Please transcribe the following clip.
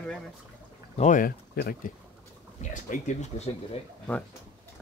Være med. Nå ja, det er rigtigt. Ja, sgu ikke det, vi skal sende i dag. Nej.